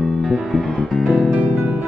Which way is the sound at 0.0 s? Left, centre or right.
Centre.